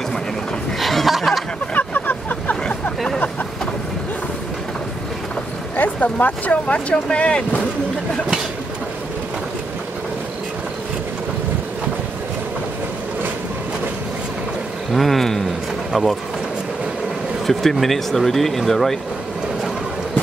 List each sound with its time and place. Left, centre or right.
0.7 s chuckle: centre
1.7 s vehicle: left
5.8 s speech: left
14.9 s vehicle: centre
15.9 s speech: centre
17.5 s speech: centre